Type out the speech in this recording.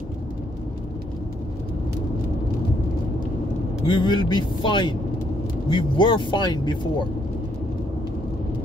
We will be fine. We were fine before.